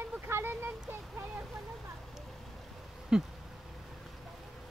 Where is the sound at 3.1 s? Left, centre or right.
Centre.